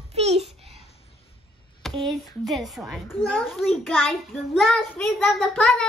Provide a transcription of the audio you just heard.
Piece is this one. Closely, guys, the last piece of the puzzle.